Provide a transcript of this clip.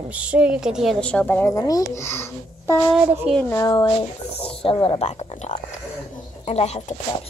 I'm sure you could hear the show better than me, but if you know, it's a little background talk. And I have to put on.